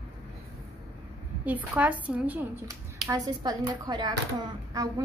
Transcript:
E ficou assim, gente. Aí vocês podem decorar com algum